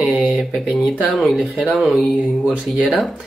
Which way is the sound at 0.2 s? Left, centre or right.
Centre.